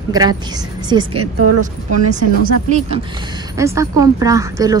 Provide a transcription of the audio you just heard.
gratis, si es que todos los cupones se nos aplican. Esta compra de los